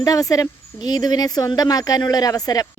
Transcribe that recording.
എന്തവസരം? ഗീതുവിനെ സ്വന്തമാക്കാനുള്ളൊരവസരം.